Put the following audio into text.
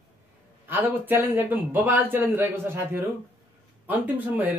आजको च्यालेन्ज एकदम बबाल च्यालेन्ज रहेको छ साथीहरू, अन्तिमसम्म हेरेर।